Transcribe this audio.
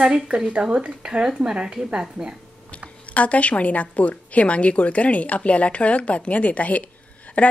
प्रसारित करीत आहोत ठळक मराठी बातम्या. आकाशवाणी नागपूर, हेमांगी कुलकर्णी आपल्याला ठळक बातम्या देत आहे.